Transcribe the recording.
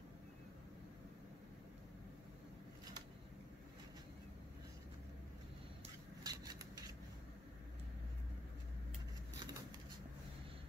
(no speech)